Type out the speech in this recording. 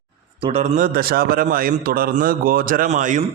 തുടർന്ന് ദശാപരമായും തുടർന്ന് ഗോചരമായും.